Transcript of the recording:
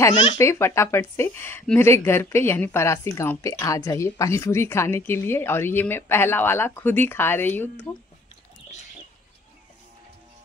Channel पे फटाफट से मेरे घर पे यानी परासी गांव पे आ जाइए पानीपुरी खाने के लिए। और ये मैं पहला वाला खुद ही खा रही हूँ तो।